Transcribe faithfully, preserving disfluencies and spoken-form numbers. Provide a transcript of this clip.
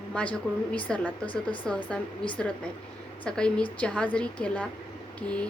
माझ्याकडून विसरला. तसं तर सहसा विसरत नाही. सकाळी मी चहा जरी केला की.